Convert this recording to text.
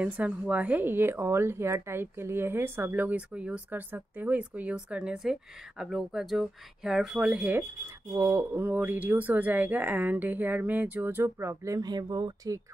Mention हुआ है। ये all hair type के लिए है, सब लोग इसको यूज़ कर सकते हो। इसको यूज़ करने से आप लोगों का जो हेयर फॉल है वो रिड्यूस हो जाएगा एंड हेयर में जो जो प्रॉब्लम है वो ठीक।